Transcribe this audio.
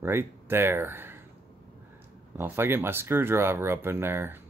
Right there. Now if I get my screwdriver up in there,